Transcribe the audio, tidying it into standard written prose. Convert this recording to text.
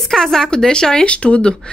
Esse casaco deixa em estudo.